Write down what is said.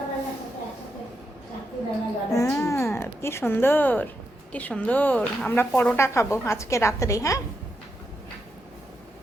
হ্যাঁ, কি সুন্দর, কি সুন্দর। আমরা পরোটা খাবো আজকে রাত্রে। হ্যাঁ।